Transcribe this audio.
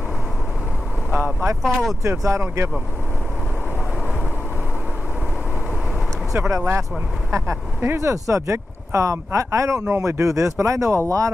I follow tips, I don't give them. Except for that last one. Here's a subject. I don't normally do this, but I know a lot